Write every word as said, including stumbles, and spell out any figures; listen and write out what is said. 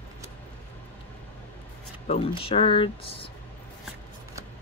Bone shards.